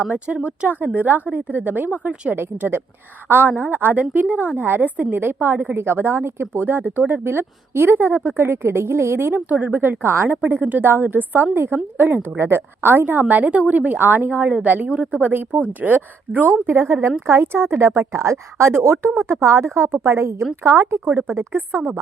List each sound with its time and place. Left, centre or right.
0.0 s a woman's voice: right
0.9 s a woman's voice: right
5.7 s speech: right
10.5 s a woman's voice: right